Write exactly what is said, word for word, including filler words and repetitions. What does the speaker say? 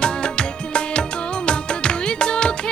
দেখলে তোমাকে দুই চোখে।